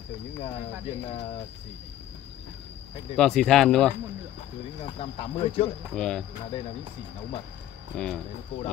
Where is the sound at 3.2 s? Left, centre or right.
Centre.